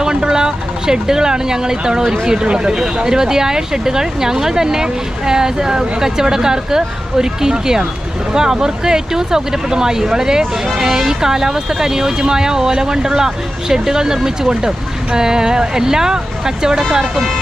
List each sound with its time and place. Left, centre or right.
0.0 s speech: centre